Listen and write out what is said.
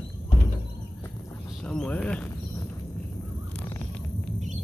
Somewhere.